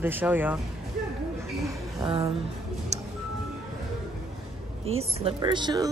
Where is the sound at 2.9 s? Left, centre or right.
Right.